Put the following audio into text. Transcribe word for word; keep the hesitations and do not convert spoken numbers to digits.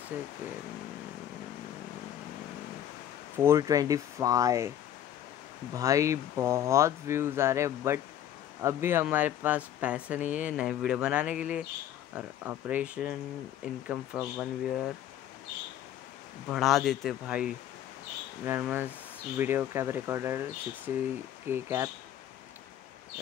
Second, four twenty five. भाई बहुत views आ रहे हैं, बट अभी हमारे पास पैसा नहीं है नए वीडियो बनाने के लिए। और operation income from one viewer बढ़ा देते भाई। Video cap recorder sixty K cap.